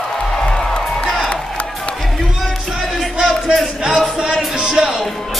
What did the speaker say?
Now, if you want to try this love test outside of the show,